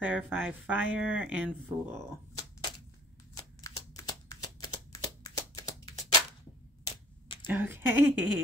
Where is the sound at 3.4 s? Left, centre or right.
Centre.